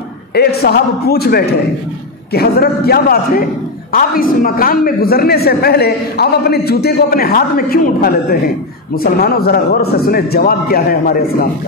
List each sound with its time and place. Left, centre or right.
0.3 s a man's voice: left